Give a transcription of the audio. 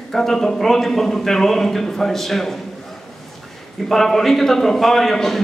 Κατά το πρότυπο του τελώνου και του Φαρισαίου. Η παραβολή και τα τροπάρια από την